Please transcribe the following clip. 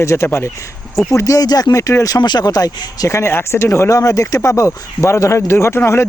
যেতে পারে। উপর দিয়েই যাক মেট্রো রেল, সমস্যা কোথায়? সেখানে অ্যাক্সিডেন্ট হলেও আমরা দেখতে পাবো, বড় ধরনের দুর্ঘটনা হলে।